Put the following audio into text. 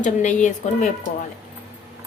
కొంచెం నెయ్యి వేసుకొని వేపుకోవాలి.